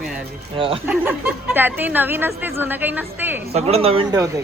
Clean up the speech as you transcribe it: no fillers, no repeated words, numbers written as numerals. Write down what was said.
मिळाली. त्यातही नवीन असते, जुनं काही नसते. सगळं नवीन ठेवते.